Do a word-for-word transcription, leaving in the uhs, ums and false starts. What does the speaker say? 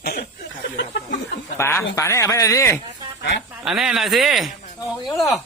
ครับอยู่ครับ ป๋าป๋าแน่ไปหน่อยสิ ป๋าแน่หน่อยสิ เอาเยอะเหรอ